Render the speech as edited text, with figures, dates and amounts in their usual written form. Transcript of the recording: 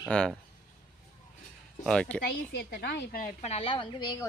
Okay. தயிர் சேர்த்துட்டோம். இப்போ நல்லா வந்து வேக.